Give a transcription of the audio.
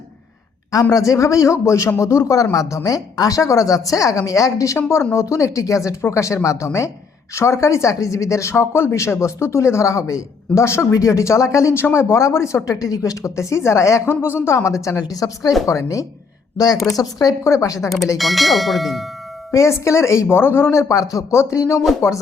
আমরা যেভাবেই হোক বৈষম্য দূর করার মাধ্যমে আশা করা যাচ্ছে আগামী 1 ডিসেম্বর নতুন একটি গ্যাজেট প্রকাশের মাধ্যমে সরকারি চাকরিজীবীদের সকল বিষয়বস্তু তুলে ধরা হবে। দর্শক, ভিডিওটি চলাকালীন সময় বরাবরই ছোট্ট একটি রিকোয়েস্ট করতেছি, যারা এখন পর্যন্ত আমাদের চ্যানেলটি সাবস্ক্রাইব করেননি দয়া করে সাবস্ক্রাইব করে পাশে থাকা বেল আইকনটি অল করে দিন। পে স্কেলের এই বড় ধরনের পার্থক্য তৃণমূল পর্যায়ে।